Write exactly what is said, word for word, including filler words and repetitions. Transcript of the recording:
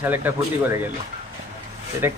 বিশাল একটা ক্ষতি করে গেল। এটা।